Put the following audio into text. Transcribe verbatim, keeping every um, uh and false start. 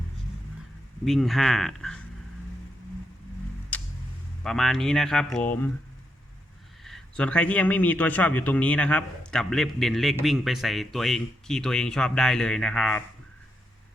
วิ่ง ห้า ประมาณนี้นะครับผม ส่วนใครที่ยังไม่มีตัวชอบอยู่ตรงนี้นะครับ จับเลขเด่นเลขวิ่งไปใส่ตัวเองที่ตัวเองชอบได้เลยนะครับ